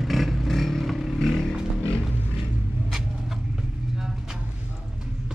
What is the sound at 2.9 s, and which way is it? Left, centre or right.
Rodents, centre.